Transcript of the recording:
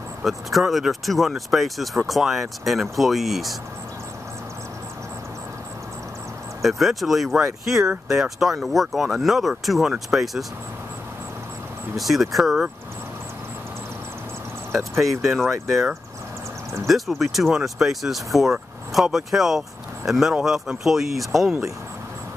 But currently there's 200 spaces for clients and employees. Eventually, right here, they are starting to work on another 200 spaces. You can see the curb that's paved in right there. And this will be 200 spaces for public health and mental health employees only.